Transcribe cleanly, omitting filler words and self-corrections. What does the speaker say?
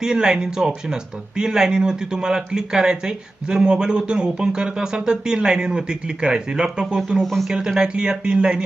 तीन लाईनींचं ऑप्शन असतं. तीन लाईनींवरती तुम्हाला क्लिक करायचंय. जर मोबाईलवरतून ओपन करत असाल तर तीन लाईनींवरती क्लिक करायचंय. लॅपटॉपवरतून ओपन केलं तर डायरेक्टली या तीन लाईनी.